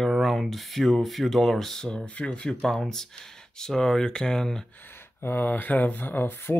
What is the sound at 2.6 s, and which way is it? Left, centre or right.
Speech, centre.